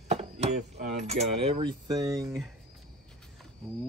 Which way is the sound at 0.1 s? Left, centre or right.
Centre.